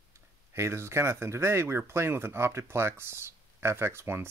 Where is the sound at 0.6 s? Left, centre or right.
Right.